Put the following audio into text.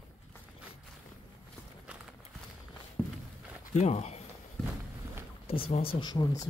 Ja, das war's auch schon zu